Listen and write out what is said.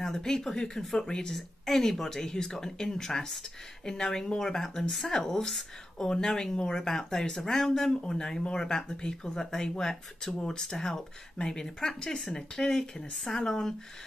Now, the People Who Can Footread is anybody who's got an interest in knowing more about themselves, or knowing more about those around them, or knowing more about the people that they work towards to help, maybe in a practice, in a clinic, in a salon.